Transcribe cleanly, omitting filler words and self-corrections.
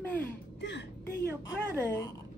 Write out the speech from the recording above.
Man, they your brother.